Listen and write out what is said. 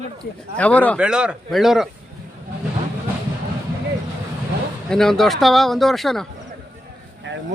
ಯಾವೂರು? ಬೆಳ್ಳೂರು. ಬೆಳ್ಳೂರು. ಇನ್ನು ಒಂದು ವರ್ಷದವ, ಒಂದು ವರ್ಷನಾ?